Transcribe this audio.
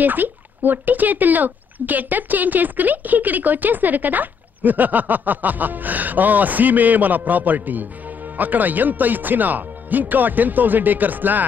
చేసి ఒట్టి చేతుల్లో గెటప్ చేంజ్ చేసుకుని ఇక్కడికి వచ్చేస్తారు కదా. ఆ సీమే మన ప్రాపర్టీ. అక్కడ ఎంత ఇచ్చినా ఇంకా 10,000 ఏకర్స్ ల్యాండ్.